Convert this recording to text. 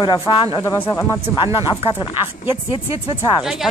Oder fahren oder was auch immer, zum anderen auf Katrin. Ach, jetzt wird's haarig. Ja.